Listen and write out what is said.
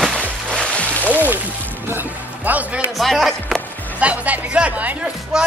Oh! That was bigger than mine. Was that bigger than mine?